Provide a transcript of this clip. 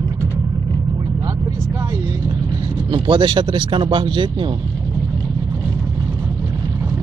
Cuidado triscar aí, hein? Não pode deixar triscar no barco de jeito nenhum.